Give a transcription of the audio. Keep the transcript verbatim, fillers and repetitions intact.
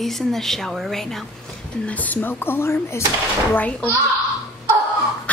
He's in the shower right now, and the smoke alarm is right over.